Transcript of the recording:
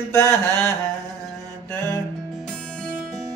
Binder.